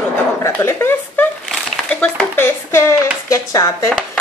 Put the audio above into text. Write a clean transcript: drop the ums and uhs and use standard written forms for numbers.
Ho comprato le pesche e queste pesche schiacciate.